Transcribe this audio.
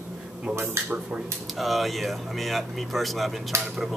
Momentum spurt for you? Yeah. I mean, me personally, I've been trying to put up a